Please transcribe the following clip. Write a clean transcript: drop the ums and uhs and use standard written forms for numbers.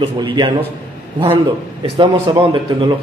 Los bolivianos, cuando estamos hablando de tecnología.